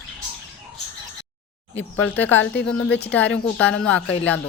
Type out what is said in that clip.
ഇപ്പോഴത്തെ കാലത്ത് ഇതൊന്നും വെച്ചിട്ട് ആരും കൂട്ടാനൊന്നും ആക്കയില്ലാന്ന്.